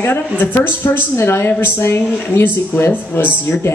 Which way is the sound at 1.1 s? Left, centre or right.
Left.